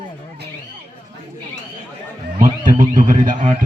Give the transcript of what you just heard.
ಮತ್ತೆ ಮುಂದುವರಿದ ಆಟ.